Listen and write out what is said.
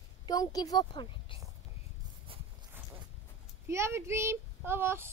Don't give up on it. If you have a dream of us.